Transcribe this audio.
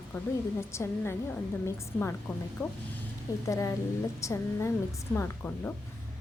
ಹಾಕ್ಕೊಂಡು ಇದನ್ನು ಚೆನ್ನಾಗಿ ಒಂದು ಮಿಕ್ಸ್ ಮಾಡ್ಕೊಬೇಕು. ಈ ಥರ ಎಲ್ಲ ಚೆನ್ನಾಗಿ ಮಿಕ್ಸ್ ಮಾಡಿಕೊಂಡು.